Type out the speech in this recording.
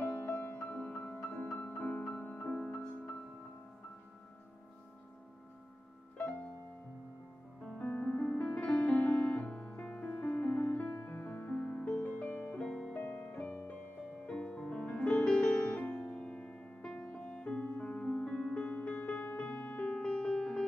(no speech)